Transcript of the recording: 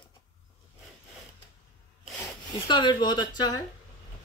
इसका वेट बहुत अच्छा है।